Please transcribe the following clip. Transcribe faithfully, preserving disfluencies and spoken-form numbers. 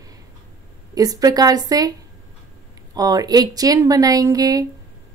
इस प्रकार से, और एक चेन बनाएंगे।